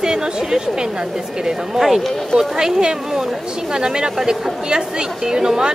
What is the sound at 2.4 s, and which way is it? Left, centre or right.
Speech, right.